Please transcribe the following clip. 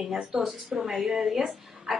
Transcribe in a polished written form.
Pequeñas dosis promedio de 10 a